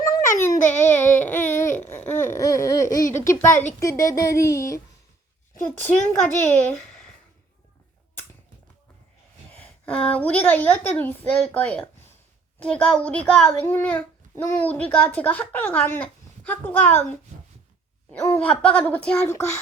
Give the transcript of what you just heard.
다닌데 이렇게 빨리 끝내다니. 지금까지 우리가 이럴 때도 있을 거예요. 우리가 왜냐면 너무 우리가 제가 학교를 가는데 학교가 너무 바빠가지고 제 하루가.